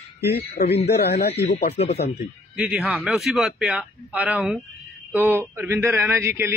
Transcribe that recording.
कि रविंदर रैना की वो पर्सनल पसंद थी। जी हाँ, मैं उसी बात पे आ रहा हूँ। तो रविंदर रैना जी के लिए।